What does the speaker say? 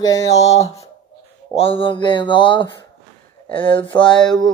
Game off. One more game off. And then Friday.